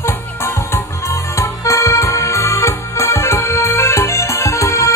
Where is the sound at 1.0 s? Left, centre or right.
Left.